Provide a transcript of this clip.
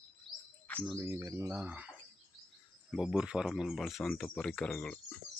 ನೋಡಿ, ಇವೆಲ್ಲ ಬಬ್ಬೂರ್ ಫಾರಮಲ್ಲಿ ಬಳಸುವಂಥ ಪರಿಕರಗಳು.